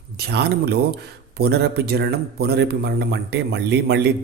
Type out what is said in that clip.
ధ్యానములో పునరపి జననం పునరపి మరణం అంటే మళ్ళీ మళ్ళీ.